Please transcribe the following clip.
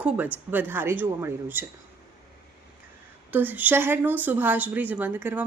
ખૂબ જ વધારે જોવા મળી રહ્યું છે. તો શહેરનો સુભાષ બ્રિજ બંધ કરવામાં.